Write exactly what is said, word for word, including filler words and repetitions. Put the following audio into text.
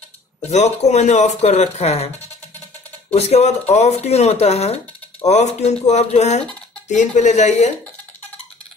Rock को मैंने of कर रखा है। उसके बाद ऑफ ट्यून होता है, ऑफ ट्यून को आप जो है तीन पे ले जाइए।